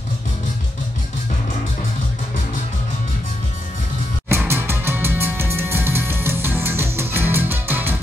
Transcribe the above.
(no speech)